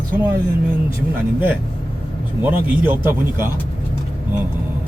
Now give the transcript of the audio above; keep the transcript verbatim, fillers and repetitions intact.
선호하는 집은 아닌데 지금 워낙에 일이 없다 보니까 어, 어,